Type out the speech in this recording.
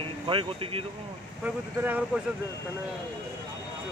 ক্ষয়ক্ষতি কীরকম? ক্ষয়ক্ষতি তাহলে এখন কইছে যে তাহলে।